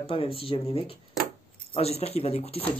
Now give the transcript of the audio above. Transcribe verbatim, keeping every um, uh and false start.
Pas, même si j'aime les mecs. Ah, j'espère qu'il va l'écouter cette.